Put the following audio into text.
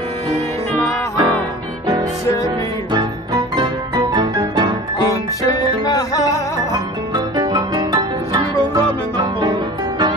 My heart, set me free. Unchain my heart, 'cause you don't love me no more.